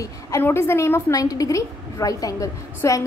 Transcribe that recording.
And what is the name of 90 degree? Right angle. So angle